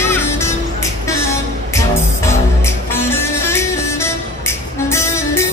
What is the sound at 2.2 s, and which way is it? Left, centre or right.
Music, centre.